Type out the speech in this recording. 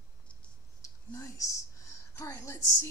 Nice. All right, let's see.